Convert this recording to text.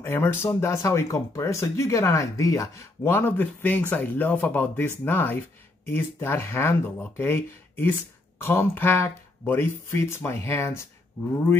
Emerson. That's how it compares. So you get an idea. One of the things I love about this knife is that handle, okay? It's compact, but it fits my hands really.